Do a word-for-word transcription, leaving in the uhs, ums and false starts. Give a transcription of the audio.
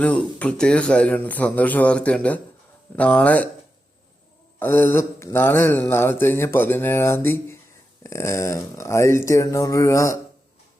ഒരു പ്രത്യേക കാര്യമുണ്ട്, സന്തോഷ വാർത്തയുണ്ട്. നാളെ, അതായത് നാളെ അല്ല, നാളെ കഴിഞ്ഞ് പതിനേഴാം തീയതി ആയിരത്തി എണ്ണൂറ് രൂപ.